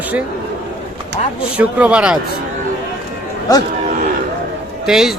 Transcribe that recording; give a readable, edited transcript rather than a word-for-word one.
শুক্রবার আজ 23।